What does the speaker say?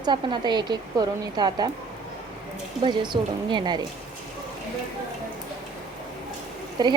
आपण आता एक एक करून इथं आता भजे सोडून घेणार आहे. तर.